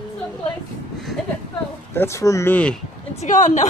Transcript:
Someplace, and it fell. That's from me. It's gone now.